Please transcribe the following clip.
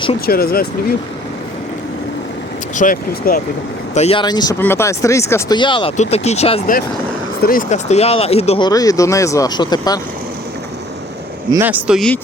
Маршрут через весь Львів. Що я хотів сказати? Та я раніше пам'ятаю, Стрийська стояла, тут такий час, де Стрийська стояла і догори, і донизу. А що тепер не стоїть.